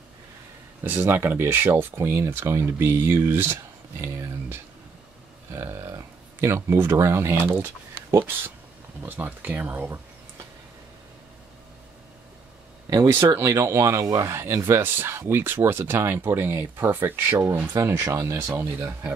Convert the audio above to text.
This is not going to be a shelf queen. It's going to be used and, you know, moved around, handled. Whoops, almost knocked the camera over. And we certainly don't want to invest weeks worth of time putting a perfect showroom finish on this only to have